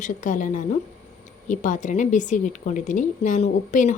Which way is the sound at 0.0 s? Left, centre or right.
Left.